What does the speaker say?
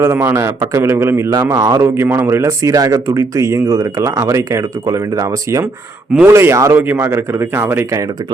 விதமான பக்க விளைவுகளும் இல்லாமல் ஆரோக்கியமான முறையில் சீராக துடித்து இயங்குவதற்கெல்லாம் அவரைக்காய் எடுத்துக்கொள்ள வேண்டியது அவசியம். மூளை ஆரோக்கியமாக இருக்கிறதுக்கு அவரைக்காய் எடுத்துக்கலாம்.